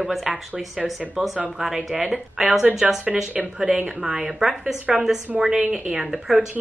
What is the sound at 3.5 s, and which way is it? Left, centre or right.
Speech, centre.